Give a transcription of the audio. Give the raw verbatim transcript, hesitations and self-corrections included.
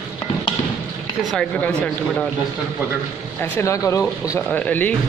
इसे साइड पे कर, सेंटर में डाल। डस्टर पकड़। ऐसे ना करो उस अली।